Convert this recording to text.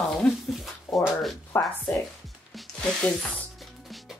Foam or plastic, which is